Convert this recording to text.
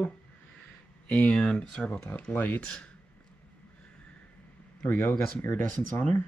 And sorry about that light. There we go, we got some iridescence on her.